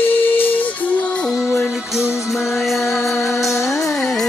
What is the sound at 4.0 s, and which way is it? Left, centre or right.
Music, centre.